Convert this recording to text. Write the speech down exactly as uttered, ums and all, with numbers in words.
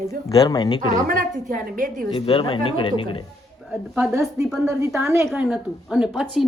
ઘરમાં નીકળે. હમણાંથી થયા ને બે દિવસ. એ ઘરમાં નીકળે નીકળે. દસ દી પંદર દી તો આને કઈ નતું અને પછી.